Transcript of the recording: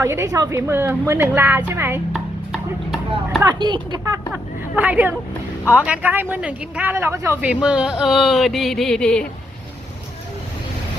จะได้โชว์ฝีมือมือหนึ่งลาใช่ไหม เรายิงข้าวหมายถึงอ๋องั้นก็ให้มือหนึ่งกินข้าวแล้วเราก็โชว์ฝีมือ เออ ดีดีดี